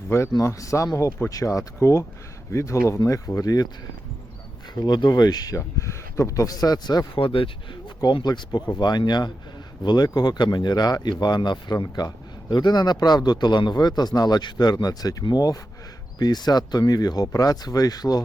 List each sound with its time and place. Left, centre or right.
0.4 s speech: left
4.7 s speech: left
5.5 s speech: left